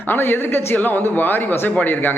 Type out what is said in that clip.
ஆனால் எதிர்க்கட்சியெல்லாம் வந்து வாரி வசைப்பாடி இருக்காங்க.